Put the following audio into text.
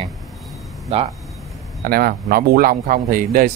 Đó anh em không? Nội bu lông không thì DC.